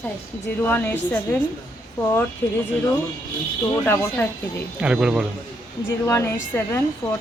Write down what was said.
01874302553। আরেকবার বলেন। 01874।